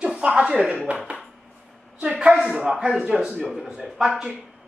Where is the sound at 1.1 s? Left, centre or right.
Right.